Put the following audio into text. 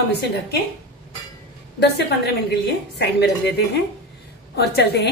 हम इसे ढक के 10 से 15 मिनट के लिए साइड में रख देते हैं और चलते हैं।